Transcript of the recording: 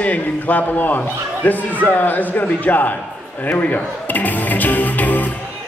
You can clap along. This is going to be jive. And here we go.